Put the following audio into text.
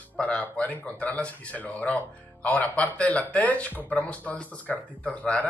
Para poder encontrarlas y se logró. Ahora, aparte de la Tech, compramos todas estas cartitas raras.